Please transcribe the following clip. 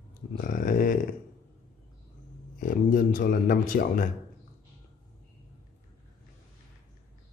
Đấy. Em nhân cho là 5 triệu này.